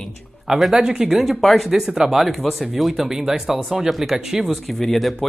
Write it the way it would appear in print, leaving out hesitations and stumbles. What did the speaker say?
A verdade é que grande parte desse trabalho que você viu e também da instalação de aplicativos que viria depois